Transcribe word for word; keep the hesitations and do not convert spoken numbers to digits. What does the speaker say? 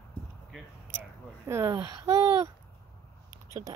Okay? All right, go ahead. Uh, so that.